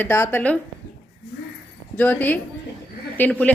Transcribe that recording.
దాతలు జ్యోతి తిను. పులి.